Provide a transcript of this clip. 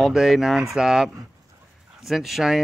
All day, nonstop. Since Cheyenne.